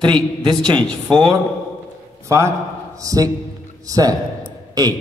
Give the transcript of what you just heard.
3, this change. 4, 5, 6, 7, 8.